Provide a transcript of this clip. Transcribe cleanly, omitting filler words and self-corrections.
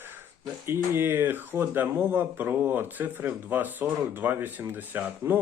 І ходить мова про цифри в 2,40, 2,80. Ну,